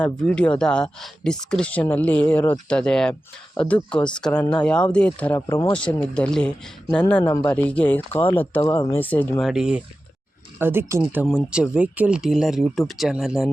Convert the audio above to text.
ವಿಡಿಯೋದ ಡಿಸ್ಕ್ರಿಪ್ಷನಲ್ಲಿ ಇರುತ್ತದೆ. ಅದಕ್ಕೋಸ್ಕರ ಯಾವುದೇ ಥರ ಪ್ರಮೋಷನ್ ಇದ್ದಲ್ಲಿ ನನ್ನ ನಂಬರಿಗೆ ಕಾಲ್ ಅಥವಾ ಮೆಸೇಜ್ ಮಾಡಿ. ಅದಕ್ಕಿಂತ ಮುಂಚೆ ವೆಹಿಕಲ್ ಡೀಲರ್ ಯೂಟ್ಯೂಬ್ ಚಾನಲನ್ನು.